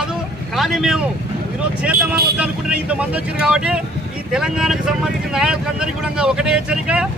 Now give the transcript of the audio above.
కానీ మేము ఈరోజు చేద్దామా వద్దనుకుంటున్నా ఇంతమంది వచ్చారు కాబట్టి ఈ తెలంగాణకు సంబంధించిన నాయకులందరికీ కూడా ఒకటే హెచ్చరిక.